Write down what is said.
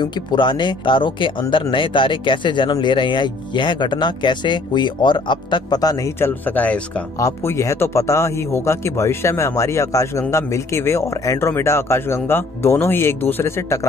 क्योंकि पुराने तारों के अंदर नए तारे कैसे जन्म ले रहे हैं, यह घटना कैसे हुई और अब तक पता नहीं चल सका है इसका। आपको यह तो पता ही होगा कि भविष्य में हमारी आकाशगंगा मिल्की वे और एंड्रोमेडा आकाशगंगा दोनों ही एक दूसरे से टकरा।